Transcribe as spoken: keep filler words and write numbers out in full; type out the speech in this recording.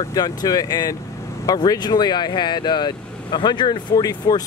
Done to it, and originally I had uh, one hundred forty-four.